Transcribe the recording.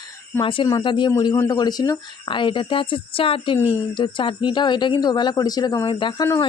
মাছের মাথা দিয়ে মুড়িঘণ্ট করেছিল। আর এটাতে আছে চাটনি, তো চাটনিটাও এটা কিন্তু ওবেলা করেছিল, তোমাদের দেখানো হয়।